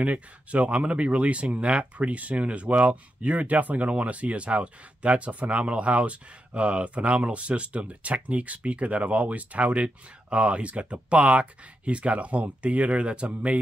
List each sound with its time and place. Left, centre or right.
0.0 s speech: right